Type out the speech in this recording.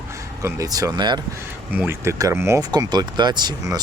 Кондиціонер, мультикермо в комплектації у нас.